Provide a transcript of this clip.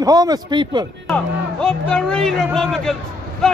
Homeless people. Up the real Republicans!